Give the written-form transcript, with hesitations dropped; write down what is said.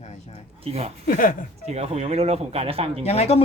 ใช่ จริงเหรอ จริงเหรอผมยังไม่รู้เลยผมการได้ข้างจริง ยังไงก็